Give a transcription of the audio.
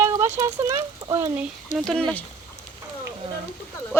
বাসা আছে না, ওখানে নতুন বাসা।